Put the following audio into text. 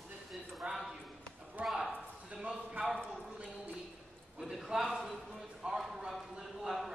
Resistance around you, abroad, to the most powerful ruling elite, with the clout to influence our corrupt political apparatus.